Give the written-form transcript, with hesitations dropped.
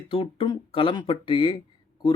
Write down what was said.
தூற்றும் களம் பற்றியே.